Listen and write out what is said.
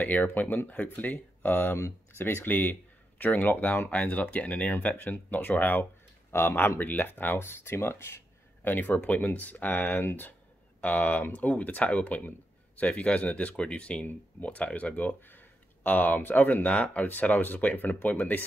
Ear appointment, hopefully. So basically, during lockdown, I ended up getting an ear infection. Not sure how. I haven't really left the house too much, only for appointments and, oh, the tattoo appointment. So if you guys are in the Discord, you've seen what tattoos I've got. So other than that, I said I was just waiting for an appointment. They